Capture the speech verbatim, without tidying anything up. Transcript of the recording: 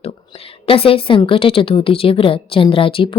तसेच संकष्ट चतुर्थीचे व्रत, चंद्राची.